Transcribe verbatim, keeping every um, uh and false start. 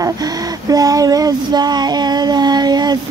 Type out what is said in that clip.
Play with fire.